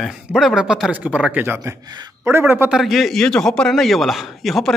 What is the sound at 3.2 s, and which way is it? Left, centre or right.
Speech, centre.